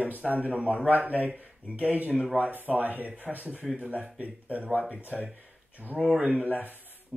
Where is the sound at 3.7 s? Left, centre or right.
Right.